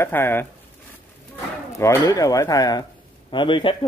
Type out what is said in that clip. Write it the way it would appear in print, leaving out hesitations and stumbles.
Thay hả? Gọi nước ra quải thay hả? Bi khép.